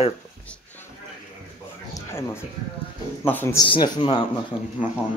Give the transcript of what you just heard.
Fireplace. Hi, Muffin. Muffin, sniff him out, Muffin. Muffin.